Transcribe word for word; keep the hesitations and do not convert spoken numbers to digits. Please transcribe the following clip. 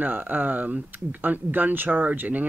a um, gun charge and